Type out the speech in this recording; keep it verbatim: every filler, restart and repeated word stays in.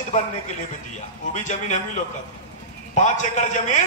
बनने के लिए भी दिया, वो भी जमीन हम ही लोग का थी। पांच एकड़ जमीन।